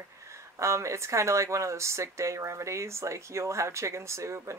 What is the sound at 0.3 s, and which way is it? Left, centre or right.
Speech, right.